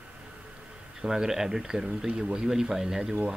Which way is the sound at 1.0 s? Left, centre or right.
Centre.